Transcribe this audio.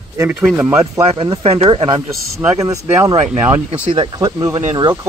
In between the mud flap and the fender, and I'm just snugging this down right now, and you can see that clip moving in real close.